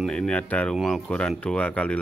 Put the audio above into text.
Ini ada rumah ukuran 2 x